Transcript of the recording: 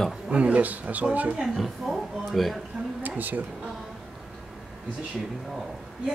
Yes, I saw it here. Where? He's here. Is it shaving now?